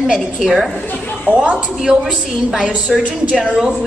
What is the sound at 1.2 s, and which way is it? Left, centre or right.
A woman's voice, right.